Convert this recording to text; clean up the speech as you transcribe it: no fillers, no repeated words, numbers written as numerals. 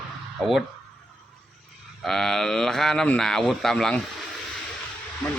อาวุธ ราคานำหน้าอาวุธตามหลัง มัน